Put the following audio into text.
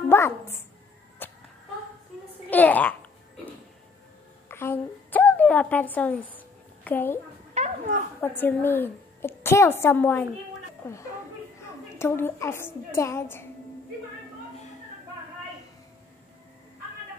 But yeah, I told you a pencil is great. What do you mean? It kills someone. I told you F's dead.